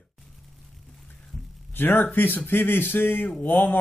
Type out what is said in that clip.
Generic piece of PVC, Walmart.